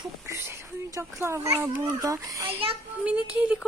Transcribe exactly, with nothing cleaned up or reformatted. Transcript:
Çok güzel oyuncaklar var burada. Minik helikopter.